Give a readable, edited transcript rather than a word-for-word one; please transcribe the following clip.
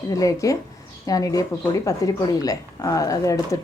ഇതിലേക്ക് ഞാൻ ഇടിയപ്പപ്പൊടി, പത്തിരിപ്പൊടിയില്ലേ, അതെടുത്തിട്ട്.